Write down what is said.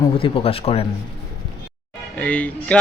অনুভূতি প্রকাশ করেন। এই।